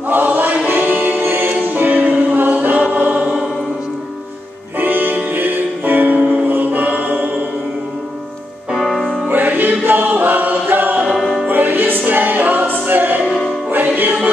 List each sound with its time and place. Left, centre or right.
0.1 s choir: right
0.7 s music: right
1.2 s music: right
1.6 s choir: right
4.7 s music: right
8.7 s music: centre
9.3 s choir: right
11.1 s music: centre
11.4 s music: right